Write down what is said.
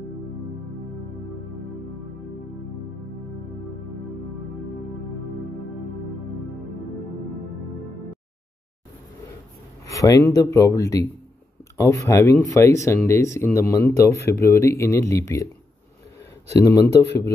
Find the probability of having 5 Sundays in the month of February in a leap year. So in the month of February,